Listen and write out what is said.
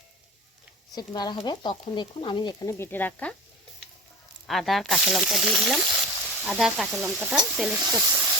Saint বার হবে তখন দেখুন আমি এখানে বেটে রাখা আদা আর কাঁচা লঙ্কা দিয়ে দিলাম। আদা আর কাঁচা লঙ্কাটা তেলের সাথে।